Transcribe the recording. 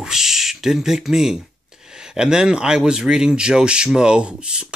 Shh, didn't pick me. And then I was reading Joe Schmo's.